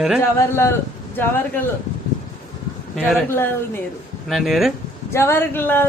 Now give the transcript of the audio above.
Jawaharlal Nehru. Nehru. என்ன நேரு? ஜவஹர்லால்.